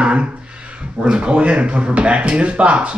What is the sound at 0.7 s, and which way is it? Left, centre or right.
Speech, right.